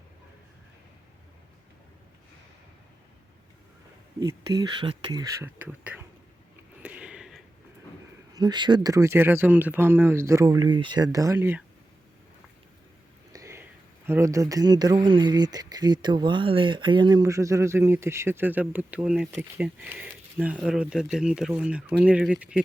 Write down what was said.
І тиша, тиша тут. Ну що, друзі, разом з вами оздоровлююся далі. Рододендрони відквітували, а я не можу зрозуміти, що це за бутони такі на рододендронах. Вони ж відквітували.